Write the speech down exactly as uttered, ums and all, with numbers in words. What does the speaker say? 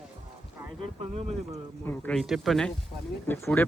रायगड पनवेलमध्ये ब- हो का, इथे पण आहे आणि पुढे.